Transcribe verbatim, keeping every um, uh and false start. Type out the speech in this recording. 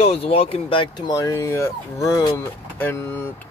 I was walking back to my uh, room and.